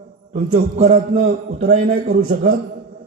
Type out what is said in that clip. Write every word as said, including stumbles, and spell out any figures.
तुमच्या उपकारातनं उतराई नाही करू शकत.